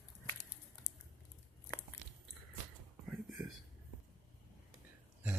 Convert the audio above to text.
Like this. Now.